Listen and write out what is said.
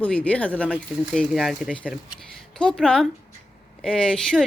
Bu videoyu hazırlamak istedim sevgili arkadaşlarım. Toprağım şöyle.